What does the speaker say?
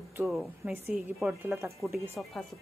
ତ ମେସି ହେଇକି ପଡ଼ିଥିଲା, ତାକୁ ଟିକେ ସଫା।